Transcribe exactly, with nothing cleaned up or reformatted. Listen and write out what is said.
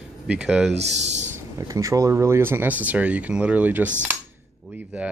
because the controller really isn't necessary. You can literally just leave that.